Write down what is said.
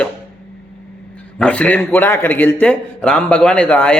ముస్లిం కూడా అక్కడికి వెళ్తే రామ్ భగవాన్ ఇది ఆయా.